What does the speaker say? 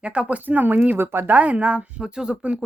Яка постійно мені випадає на оцю зупинку.